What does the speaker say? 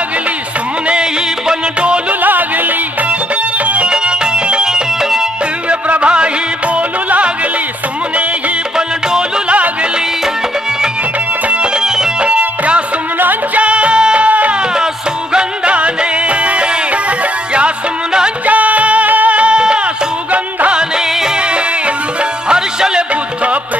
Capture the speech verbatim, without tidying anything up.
लागली, सुमने ही पण डोलू लागली. दिव्य प्रभा ही बोलू लागली, सुमने ही पण डोलू लागली. या सुमनांच्या सुगंधाने, या सुमनांच्या सुगंधाने हर्षले बुद्ध.